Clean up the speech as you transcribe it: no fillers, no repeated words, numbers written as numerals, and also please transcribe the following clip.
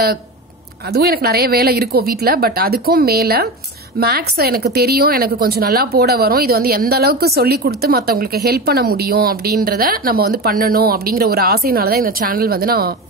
அதுவும் எனக்கு நிறைய வேலை இருக்கும் வீட்டில், பட் அதுக்கும் மேலே மேக்ஸ் எனக்கு தெரியும், எனக்கு கொஞ்சம் நல்லா போட வரும். இது வந்து எந்த அளவுக்கு சொல்லி கொடுத்து மற்றவங்களுக்கு ஹெல்ப் பண்ண முடியும் அப்படின்றத நம்ம வந்து பண்ணணும் அப்படிங்கிற ஒரு ஆசையினால தான் இந்த சேனல் வந்து நான்